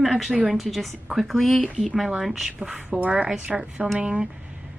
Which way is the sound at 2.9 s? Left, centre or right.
Right.